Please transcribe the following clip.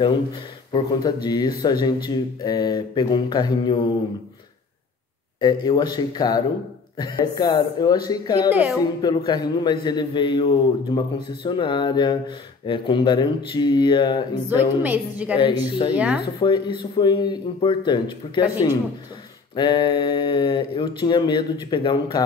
Então, por conta disso, a gente pegou um carrinho. Eu achei caro. É caro, eu achei caro, assim, pelo carrinho, mas ele veio de uma concessionária, com garantia. Então, 18 meses de garantia. Isso aí, isso foi importante, porque assim, eu tinha medo de pegar um carro.